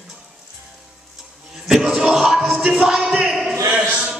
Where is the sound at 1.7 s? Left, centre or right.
Centre.